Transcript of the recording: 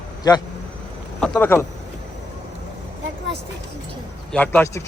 Gel. Atla bakalım. Yaklaştık çünkü. Yaklaştık.